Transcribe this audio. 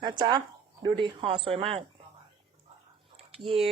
นะจ๊ะ ดูดิห่อสวยมาก เย